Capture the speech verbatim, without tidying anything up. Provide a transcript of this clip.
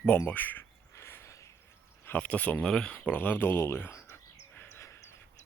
Bomboş. Hafta sonları buralar dolu oluyor.